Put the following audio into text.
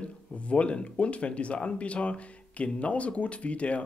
wollen. Und wenn dieser Anbieter genauso gut wie der